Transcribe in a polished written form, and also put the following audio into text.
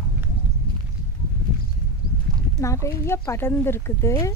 நிறைய படர்ந்துருக்குது.